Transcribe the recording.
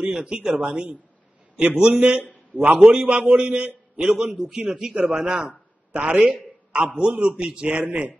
નથી કરવાની, એ ભૂલને વાગોળી વાગોળીને એ લોકોને દુખી નથી કરવાના. તારે આ ભૂલ રૂપી ઝેરને.